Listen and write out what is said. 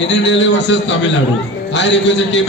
Indian Railway versus Tamil Nadu. I request the team.